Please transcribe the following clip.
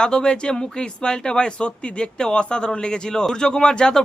যাদবের যে মুখে স্মাইলটা ভাই সত্যি দেখতে অসাধারণ লেগেছিল। সূর্যকুমার যাদব।